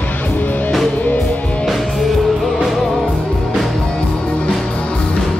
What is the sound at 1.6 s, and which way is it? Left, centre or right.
Music, centre.